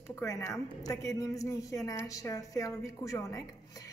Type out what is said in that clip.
Spokojená. Tak jedním z nich je náš fialový kužonek.